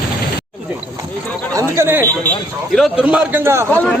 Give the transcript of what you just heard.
అందుకనే ఈరోజు దుర్మార్గంగా.